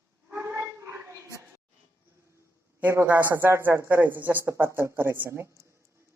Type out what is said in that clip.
हे बघा, असं जाड जाड करायचं, जास्त पातळ करायचं नाही.